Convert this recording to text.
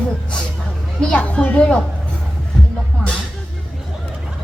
ไม่อยากคุยด้วยหรอกไอ้ลกหมา